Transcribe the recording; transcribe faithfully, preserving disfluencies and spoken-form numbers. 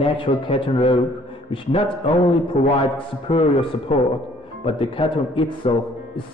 Natural cotton rope, which not only provides superior support, but the cotton itself is.